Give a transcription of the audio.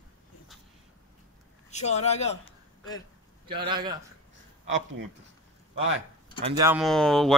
Ciao raga. Ciao raga. Appunto. Vai, andiamo.